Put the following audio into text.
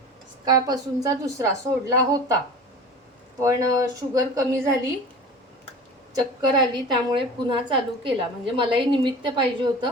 सकाळपासूनचा दुसरा सोडला होता, पण शुगर कमी झाली, चक्कर आली, त्यामुळे पुन्हा चालू केला. म्हणजे मलाही निमित्त पाहिजे होतं.